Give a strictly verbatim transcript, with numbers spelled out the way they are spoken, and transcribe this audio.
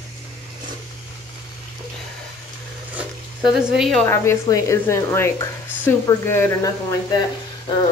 So this video obviously isn't like super good or nothing like that. Um,